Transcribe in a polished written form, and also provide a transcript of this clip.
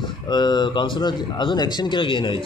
Councillor अजून action कित्याक घेयना?